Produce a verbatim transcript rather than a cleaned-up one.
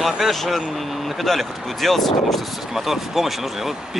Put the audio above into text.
Но опять же, на педалях это будет делаться, потому что все-таки мотор в помощи нужно его.